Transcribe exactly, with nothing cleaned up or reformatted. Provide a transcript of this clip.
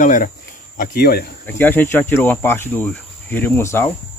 Galera, aqui, olha, aqui a gente já tirou uma parte do jerimuzal.